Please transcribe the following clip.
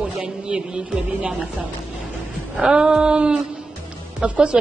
Olya nnyo ebintu ebirina amasavu? Of course.